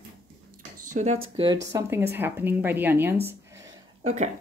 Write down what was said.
So that's good. Something is happening by the onions. Okay.